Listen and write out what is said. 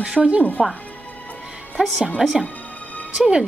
说硬话。他想了想，这个。